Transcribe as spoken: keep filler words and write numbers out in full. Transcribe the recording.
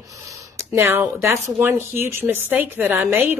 Now, that's one huge mistake that I made.